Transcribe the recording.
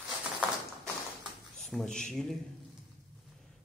Смочили.